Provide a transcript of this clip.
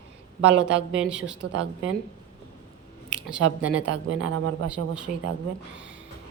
ভালো থাকবেন, সুস্থ থাকবেন, সাবধানে থাকবেন, আর আমার পাশে অবশ্যই থাকবেন।